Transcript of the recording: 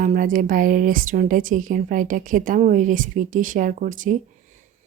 আমরা যে বাইরের রেস্টুরেন্টে চিকেন ফ্রাইটা খেতাম ওই রেসিপিটি শেয়ার করছি।